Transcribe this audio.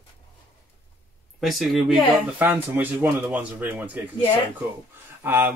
Basically, we got the Phantom, which is one of the ones I really want to get because it's so cool.